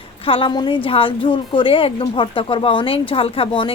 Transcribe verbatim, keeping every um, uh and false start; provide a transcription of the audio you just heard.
খালামণি ঝাল ঝুল করে একদম ভর্তা করবা, অনেক ঝাল খাবো, অনেক।